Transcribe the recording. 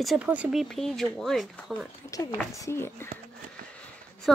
It's supposed to be page 1. Hold on, I can't even see it. So.